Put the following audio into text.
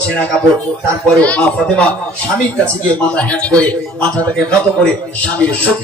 ছেঁড়া কাপড়, তারপরেও মা ফাতেমা স্বামীর কাছে গিয়ে মাথা হ্যাট করে মাথাটাকে নত করে স্বামীর।